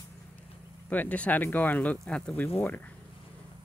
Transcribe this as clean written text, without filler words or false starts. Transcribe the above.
But this is how the garden look after we water.